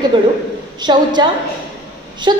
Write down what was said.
ಶೌಚ.